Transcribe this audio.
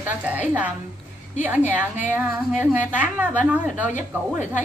Ta kể là với ở nhà nghe Tám á, bà nói là đôi dép cũ thì thấy.